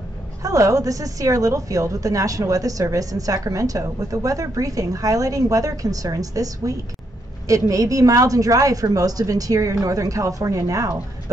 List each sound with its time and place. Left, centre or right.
0.4 s a woman's voice: right